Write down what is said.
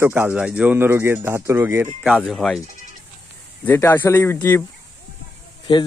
কাজ হয়, যৌন রোগের, ধাতু রোগের কাজ হয়, যেটা আসলে ইউটিউব।